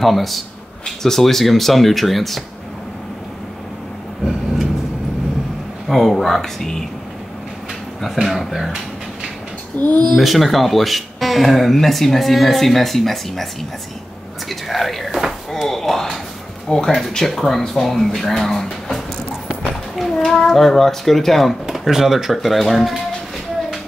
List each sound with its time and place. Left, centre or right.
0.0 s speech: centre
5.9 s speech: centre
8.3 s speech: centre
9.8 s speech: left
10.1 s speech: centre